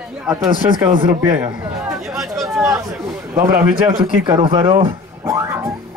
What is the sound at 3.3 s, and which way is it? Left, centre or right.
Speech, centre.